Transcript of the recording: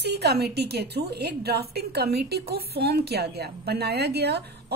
इसी कमेटी के थ्रू एक ड्राफ्टिंग कमेटी को फॉर्म किया गया, बनाया गया।